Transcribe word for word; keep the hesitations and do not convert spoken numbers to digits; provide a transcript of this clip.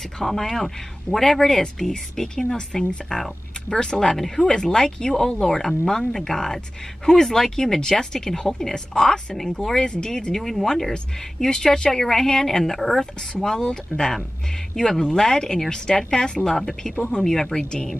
To call my own. Whatever it is, be speaking those things out. Verse eleven, who is like you, O Lord, among the gods? Who is like you, majestic in holiness, awesome in glorious deeds, doing wonders? You stretched out your right hand, and the earth swallowed them. You have led in your steadfast love the people whom you have redeemed.